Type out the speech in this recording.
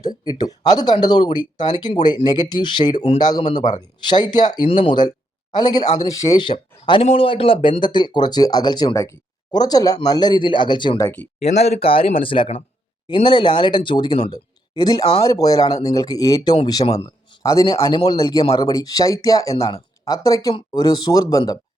ഇട്ടു. അത് കണ്ടതോടുകൂടി തനിക്കും കൂടെ നെഗറ്റീവ് ഷെയ്ഡ് ഉണ്ടാകുമെന്ന് പറഞ്ഞ് ശൈത്യ ഇന്ന് മുതൽ അല്ലെങ്കിൽ അതിനുശേഷം അനുമോളുമായിട്ടുള്ള ബന്ധത്തിൽ കുറച്ച് അകൽച്ചയുണ്ടാക്കി. കുറച്ചല്ല, നല്ല രീതിയിൽ അകൽച്ചയുണ്ടാക്കി. എന്നാൽ ഒരു കാര്യം മനസ്സിലാക്കണം. ഇന്നലെ ലാലേട്ടൻ ചോദിക്കുന്നുണ്ട്, ഇതിൽ ആര് പോയാലാണ് നിങ്ങൾക്ക് ഏറ്റവും വിഷമമെന്ന്. അതിന് അനുമോൾ നൽകിയ മറുപടി ശൈത്യ എന്നാണ്. അത്രയ്ക്കും ഒരു സുഹൃത്ത് ബന്ധം.